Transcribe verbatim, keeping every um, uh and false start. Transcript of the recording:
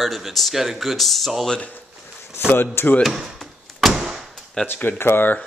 Of it. It's got a good solid thud to it. That's a good car.